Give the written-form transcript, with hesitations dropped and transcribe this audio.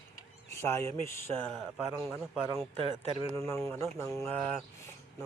Siamese, parang ano, parang termino ng ano ng.